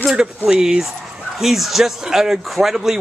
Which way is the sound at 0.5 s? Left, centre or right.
Centre.